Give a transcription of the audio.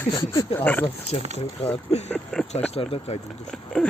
Ağzına sıçarım seni Kaan. Taşlarda kaydım dur.